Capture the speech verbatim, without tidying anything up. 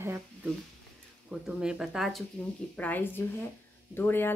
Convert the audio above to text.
है को तो मैं बता चुकी हूँ कि प्राइस जो है दो रियाल।